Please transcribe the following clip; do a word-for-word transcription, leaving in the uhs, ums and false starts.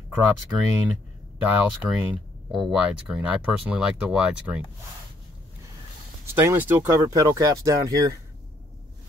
Crop screen, dial screen, or widescreen. I personally like the widescreen. Stainless steel covered pedal caps down here.